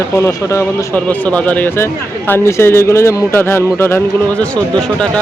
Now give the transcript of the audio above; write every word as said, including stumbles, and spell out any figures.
পনেরোশো টাকা পর্যন্ত সর্বোচ্চ বাজারে গেছে। আর নিচে যেগুলো যে মোটা ধান, মোটা ধানগুলো হচ্ছে চোদ্দোশো টাকা।